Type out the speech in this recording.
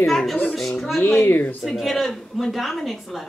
The fact that we were struggling to get a when Dominic's left.